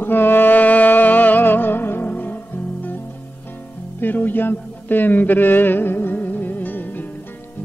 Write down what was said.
Pero ya tendré.